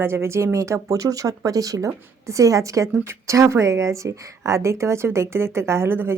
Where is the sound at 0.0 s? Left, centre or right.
Right.